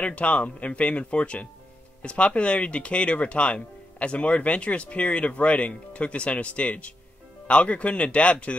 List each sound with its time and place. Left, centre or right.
0.0 s speech: left